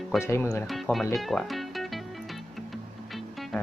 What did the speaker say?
ก็ใช้มือนะครับเพราะมันเล็กกว่า